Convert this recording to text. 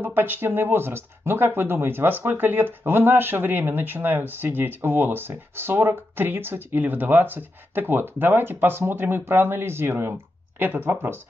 Почтенный возраст. Ну, как вы думаете, во сколько лет в наше время начинают седеть волосы? В 40, 30 или в 20? Так вот, давайте посмотрим и проанализируем этот вопрос.